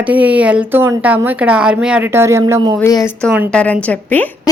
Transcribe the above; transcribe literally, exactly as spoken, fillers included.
వెళ్తూ ఉంటాము, ఇక్కడ ఆర్మీ ఆడిటోరియంలో మూవీ వేస్తూ ఉంటారని చెప్పి.